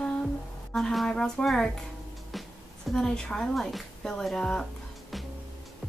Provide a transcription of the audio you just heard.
Not how eyebrows work. So then I try to like fill it up.